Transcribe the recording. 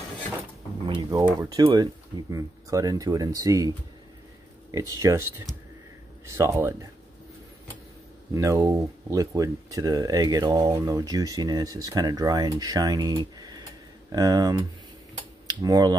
When you go over to it, you can cut into it and see it's just solid. No liquid to the egg at all, no juiciness. It's kind of dry and shiny. More along